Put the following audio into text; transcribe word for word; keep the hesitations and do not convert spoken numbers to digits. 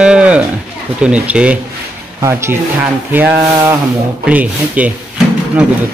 Của tôi này chế họ chỉ than theo họ muốn pli hết chị nó cũng.